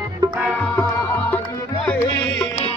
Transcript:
नहीं।